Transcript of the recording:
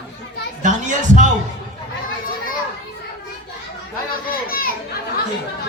Daniel Sau. K?